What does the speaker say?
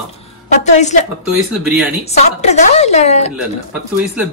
10 வயசுல. 10 வயசுல பிரியாணி சாப்பிட்டதா இல்ல? இல்ல இல்ல, 10 வயசுல.